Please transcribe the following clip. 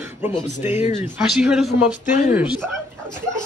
From upstairs. How she heard us from upstairs?